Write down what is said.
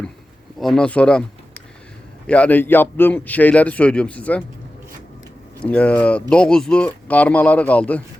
Ondan sonra yani yaptığım şeyleri söylüyorum size. Dokuzlu karmaları kaldı.